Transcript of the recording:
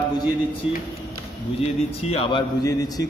বুঝিয়ে দিচ্ছি, বুঝিয়ে দিচ্ছি, আবার বুঝিয়ে দিচ্ছি।